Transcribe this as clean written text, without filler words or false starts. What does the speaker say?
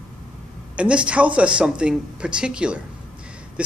And this tells us something particular.